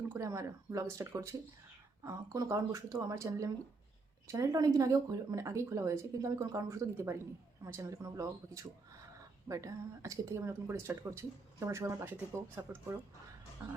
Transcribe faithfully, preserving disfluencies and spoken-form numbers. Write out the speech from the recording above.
করে আমার blog start করছি। কোনো কারণবশত আমার চ্যানেলে আমি চ্যানেলটা অনেকদিন আগেও খোলা, মানে আগেই খোলা হয়েছে, কিন্তু আমি কোনো কারণবশত দিতে পারিনি আমার চ্যানেলে কোনো ব্লগ বা কিছু। বাট আজকের থেকে আমি নতুন করে স্টার্ট করছি। তোমরা সবাই আমার পাশে থেকেও সাপোর্ট করো।